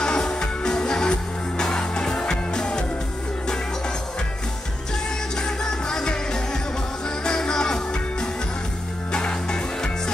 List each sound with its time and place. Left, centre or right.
0.0 s music: centre
5.4 s music: centre